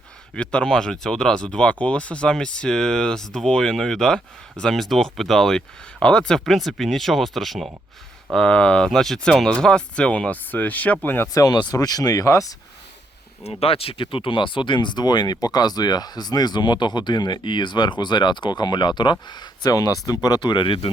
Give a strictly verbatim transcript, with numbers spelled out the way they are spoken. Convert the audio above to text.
Відтормажується одразу два колеса замість е, здвоєної, да? Замість двох педалей. Але це, в принципі, нічого страшного. Е, значить, це у нас газ, це у нас е, зчеплення, це у нас ручний газ. Датчики тут у нас один здвоєний показує знизу мотогодини і зверху зарядку акумулятора. Це у нас температура рідини.